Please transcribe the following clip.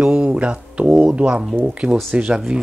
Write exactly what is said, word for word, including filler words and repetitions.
A todo o amor que você já viveu.